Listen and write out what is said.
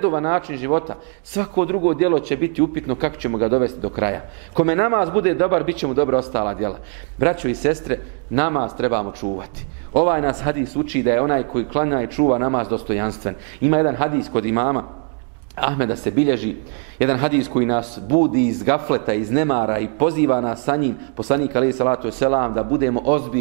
Redovan način života, svako drugo djelo će biti upitno kako ćemo ga dovesti do kraja. Kome namaz bude dobar, bit će mu dobra ostala djela. Braćo i sestre, namaz trebamo čuvati. Ovaj nas hadis uči da je onaj koji klanja i čuva namaz dostojanstven. Ima jedan hadis kod imama Ahmeda se bilježi, jedan hadis koji nas budi iz gafleta, iz nemara i poziva nas sa njim, poslanik alejhi salatu vesselam, da budemo ozbiljni.